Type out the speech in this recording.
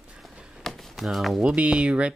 Now we'll be right